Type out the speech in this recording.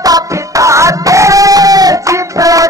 माता पिता तेरे जिब्बे।